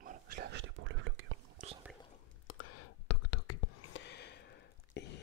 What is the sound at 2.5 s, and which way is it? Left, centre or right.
Whispering, left.